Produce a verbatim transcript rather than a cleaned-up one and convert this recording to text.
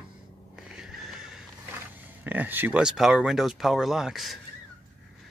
Yeah, she was power windows, power locks.